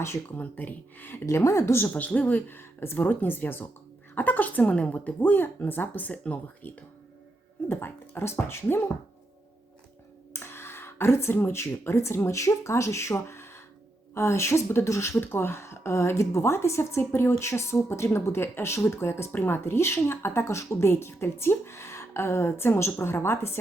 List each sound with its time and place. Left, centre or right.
0.0 s speech: left
0.3 s speech: left
1.8 s speech: left
10.3 s speech: left